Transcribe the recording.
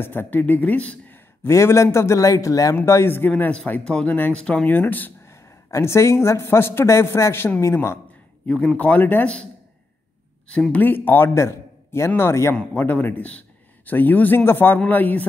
30 degrees. Wavelength of the light lambda is given as 5000 angstrom units, and saying that first diffraction minima, you can call it as simply order n or m, whatever it is. So using the formula E.